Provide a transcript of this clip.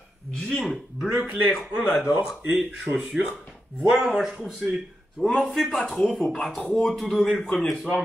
Jean bleu clair, on adore, et chaussures. Voilà, moi je trouve c'est... On n'en fait pas trop, faut pas trop tout donner le premier soir.